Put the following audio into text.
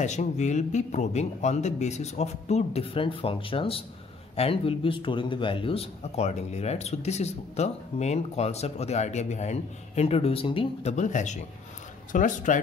Hashing, we will be probing on the basis of two different functions and we'll be storing the values accordingly, right? So this is the main concept or the idea behind introducing the double hashing. So let's try.